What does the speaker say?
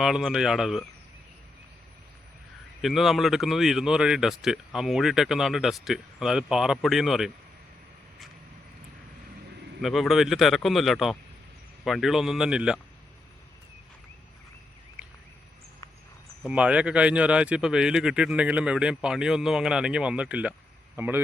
ആളുന്നുണ്ട് യാർഡത്. ഇന്ന് നമ്മൾ എടുക്കുന്നത് 200 അടി ഡസ്റ്റ്. ആ മൂടിയിട്ടേക്കുന്നതാണ് ഡസ്റ്റ്, അതായത് പാറപ്പൊടി എന്ന് പറയും. ഇന്നിപ്പോൾ ഇവിടെ വലിയ തിരക്കൊന്നുമില്ല കേട്ടോ, വണ്ടികളൊന്നും തന്നെ ഇല്ല. അപ്പം മഴയൊക്കെ കഴിഞ്ഞ ഒരാഴ്ച ഇപ്പോൾ വെയിൽ കിട്ടിയിട്ടുണ്ടെങ്കിലും എവിടെയും പണിയൊന്നും അങ്ങനെ അനങ്ങി വന്നിട്ടില്ല. നമ്മൾ